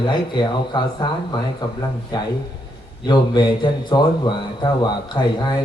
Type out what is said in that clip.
ไรแกเอาข่าวสารมาให้กำลังใจ โยมแม่ฉันสอนว่าถ้าว่าใครให้